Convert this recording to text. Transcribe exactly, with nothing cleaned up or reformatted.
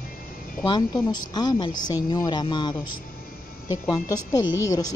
Cuánto nos ama el Señor, amados, de cuántos peligros.